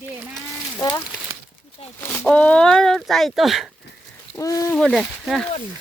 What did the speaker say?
เดนะ โอ้ โอ้ ใจตัว พุ่นเด้อนะ